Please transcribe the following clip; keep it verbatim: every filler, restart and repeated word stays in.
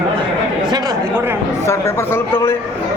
Sir, paper ಸ್ವಲ್ಪ ತಗೊಳ್ಳಿ.